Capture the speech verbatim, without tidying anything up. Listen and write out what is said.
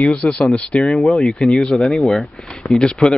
Use this on the steering wheel. You can use it anywhere. You just put it